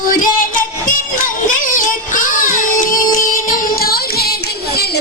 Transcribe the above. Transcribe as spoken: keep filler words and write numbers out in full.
തോരണത്തിൻ മംഗല്യത്തിൽ. തോരണങ്ങൾ.